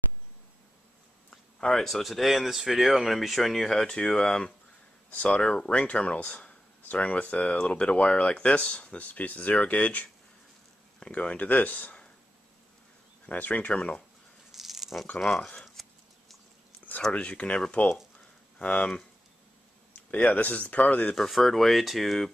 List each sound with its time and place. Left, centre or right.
1.3 s speech: centre
3.6 s speech: centre
5.1 s speech: left
9.5 s speech: left
11.1 s speech: left
13.3 s speech: left
14.5 s a sound: centre
15.1 s speech: centre
15.6 s a sound: centre
17.1 s speech: left
20.1 s speech: left
21.0 s speech: centre
21.3 s speech: centre